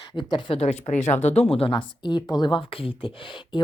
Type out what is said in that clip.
Віктор Федорович приїжджав додому до нас і поливав квіти. І